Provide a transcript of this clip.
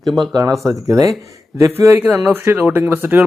കാണാൻ സാധിക്കുന്നത്. ലഭ്യമായിരിക്കുന്ന unofficial voting റിസൾട്ടുകൾ.